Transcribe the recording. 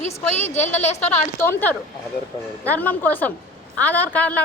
తీసుకొని జైల్లో వేస్తారు, ఆడు తోముతారు ధర్మం కోసం. ఆధార్ కార్డులు.